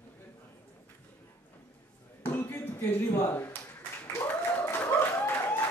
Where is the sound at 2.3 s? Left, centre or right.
Left.